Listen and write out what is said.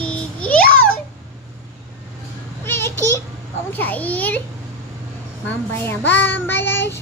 Ven aquí, vamos a ir. Bam, bam, bam, bam.